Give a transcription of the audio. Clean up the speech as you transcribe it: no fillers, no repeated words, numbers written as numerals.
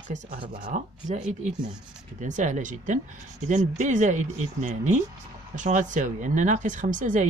ناقص 4 زائد 2. إذا سهلة جدا. إذا b زائد 2 شنو غتساوي؟ عندنا ناقص 5 زائد.